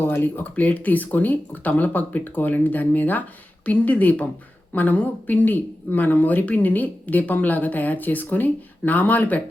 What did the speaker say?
ఒక ప్లేట్ తీసుకొని ఒక తమలపాకు పెట్టుకోవాలండి. దాని మీద పిండి దీపం, మనం వరిపిండిని దీపంలాగా తయారు చేసుకొని నామాలు పెట్టాలి.